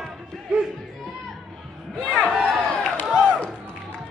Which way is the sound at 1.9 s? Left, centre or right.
Left.